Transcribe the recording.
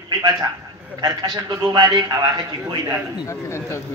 Bata ƙarƙashin gado ma leƙawa kake ko ina.